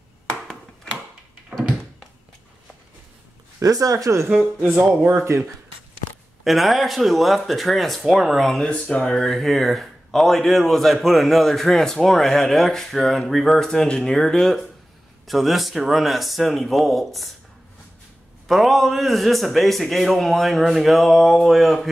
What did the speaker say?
This actually is all working. And I actually left the transformer on this guy right here. All I did was I put another transformer I had extra and reverse engineered it. So this can run at 70 volts. But all it is is just a basic 8 ohm line running all the way up